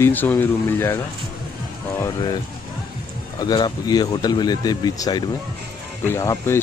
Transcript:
300 में भी रूम मिल जाएगा। और अगर आप ये होटल में लेते हैं बीच साइड में, तो यहाँ पे।